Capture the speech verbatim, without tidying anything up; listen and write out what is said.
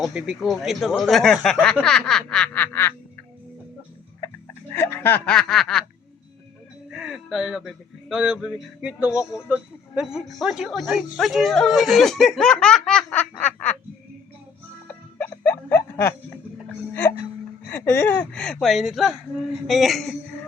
Pipi ko, kita ko. Tayo na, baby. Tayo na, baby. Cute daw ako. Aji, aji, aji, aji, aji. Ayan, mainit lang. Ayan.